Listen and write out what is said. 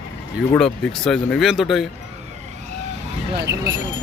ఇవి కూడా big size ఉన్నాయి. ఇవి ఎంత ఉంటాయి?